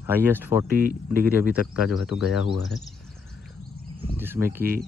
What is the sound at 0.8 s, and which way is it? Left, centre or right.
Speech, right.